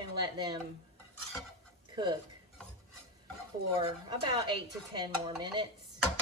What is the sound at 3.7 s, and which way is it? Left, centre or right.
Speech, centre.